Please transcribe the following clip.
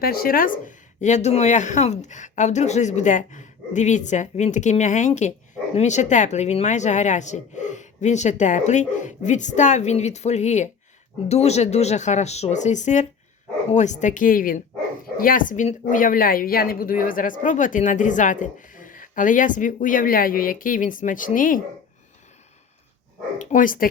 Перший раз я думаю, а вдруг щось буде. Дивіться, він такий м'ягенький, ну він ще теплий, він майже гарячий. Він ще теплий. Відстав він від фольги дуже-дуже хорошо. Цей сир ось такий він. Я собі уявляю, я не буду його зараз пробувати надрізати, але я собі уявляю, який він смачний. Ось такий.